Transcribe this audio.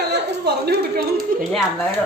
എല്ലാവർക്കും പറഞ്ഞു കൊടുക്കണം. പിന്നെ അമ്മയോട്.